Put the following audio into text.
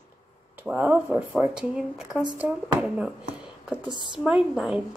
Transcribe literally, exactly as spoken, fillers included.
twelfth or fourteenth custom, I don't know. But this is my ninth.